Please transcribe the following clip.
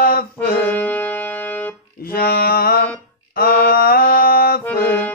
या आफ।